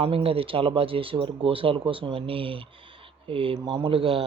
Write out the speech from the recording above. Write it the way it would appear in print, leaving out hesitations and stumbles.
Farming అది చాలా బాగా చేసేవారు. గోశాల కోసం ఇవన్నీ ఈ మామూలుగా.